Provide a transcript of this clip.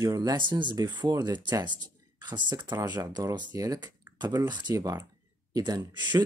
Your lessons before the test. خاصك تراجع الدروس ديالك قبل الاختبار. إذا should.